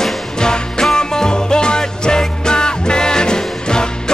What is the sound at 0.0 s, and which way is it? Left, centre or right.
Music, centre.